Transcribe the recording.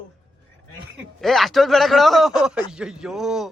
ಏ, ಅಷ್ಟೊಂದು ಬೇಡ ಕಣೋ. ಅಯ್ಯಯ್ಯೋ.